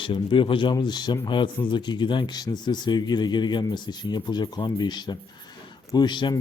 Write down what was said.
Bu yapacağımız işlem hayatınızdaki giden kişinin size sevgiyle geri gelmesi için yapılacak olan bir işlem. Bu işlem